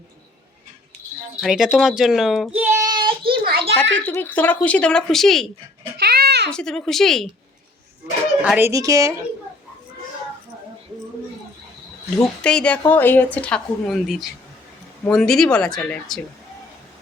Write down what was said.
আর এটা তোমার জন্য। হ্যাপি তুমি, তোমরা খুশি? তোমরা খুশি? খুশি, তুমি খুশি? আর এদিকে ঢুকতেই দেখো, এই হচ্ছে ঠাকুর মন্দির, মন্দিরই বলা চলে অ্যাকচুয়ালি।